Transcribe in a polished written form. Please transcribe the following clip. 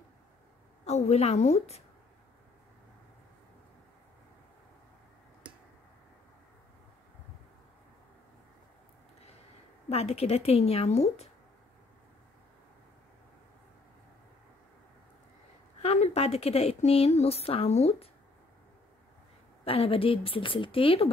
أول عمود، بعد كده تاني عمود، هعمل بعد كده 2 نص عمود. بقى أنا بديت بسلسلتين.